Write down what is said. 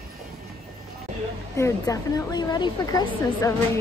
They're definitely ready for Christmas over here.